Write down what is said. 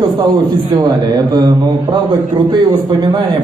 Кустового фестиваля. Это, ну, правда, крутые воспоминания.